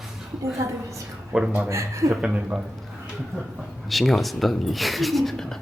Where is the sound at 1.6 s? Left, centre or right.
Right.